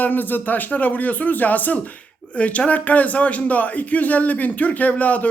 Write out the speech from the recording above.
Taşlara vuruyorsunuz ya, asıl Çanakkale Savaşı'nda 250 bin Türk evladı.